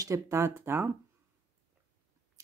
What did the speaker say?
Așteptat, da?